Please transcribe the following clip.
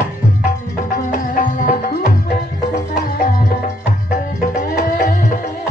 Ning pelabuhan Semarang kene.